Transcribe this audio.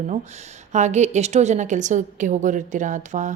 ಹಾಗೆ ಎಷ್ಟೋ ಜನ ಕೆಲಸಕ್ಕೆ ಹೋಗೋರು ಇರ್ತೀರಾ ಅಥವಾ.